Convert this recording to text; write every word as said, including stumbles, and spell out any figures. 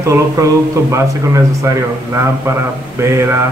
Todos los productos básicos necesarios, lámparas, velas.